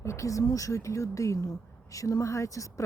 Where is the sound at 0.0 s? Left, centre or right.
Left.